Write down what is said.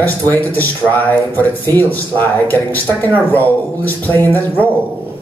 Best way to describe what it feels like getting stuck in a role is playing that role.